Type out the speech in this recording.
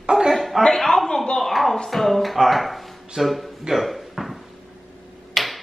Okay. All right. They all gonna go off, so. All right. So go.